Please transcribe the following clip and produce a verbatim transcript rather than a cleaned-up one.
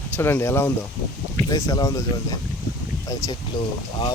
చూడండి ఎలా ఉందో ప్లేస్, ఎలా ఉందో చూడండి. పై చెట్లు.